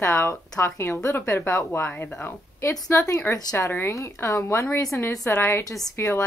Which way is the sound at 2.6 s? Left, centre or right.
Left.